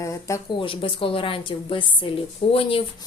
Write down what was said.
Також без колорантів, без силіконів.